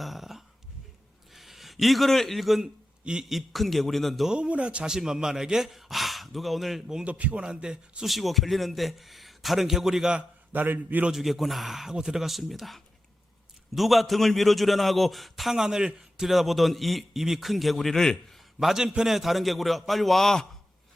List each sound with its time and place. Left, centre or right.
0.0 s a sound: centre
1.3 s speech: centre
3.0 s a man's voice: right
3.2 s a man's voice: centre
4.4 s speech: right
4.9 s a man's voice: centre
7.0 s speech: right
7.4 s a man's voice: right
8.0 s a man's voice: centre
10.5 s a man's voice: right
11.1 s a man's voice: centre
15.5 s a man's voice: centre
18.6 s a man's voice: centre